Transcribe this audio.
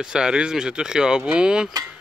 سرریز می‌شه تو خیابون.